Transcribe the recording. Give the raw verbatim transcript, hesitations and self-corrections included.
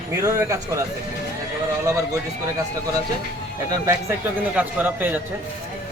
মিররের কাজ করা আছে, একেবারে all over gorgeous করে কাজটা করা আছে। এটার ব্যাক সাইডটাও কিন্তু কাজ করা পেয়ে যাচ্ছেন।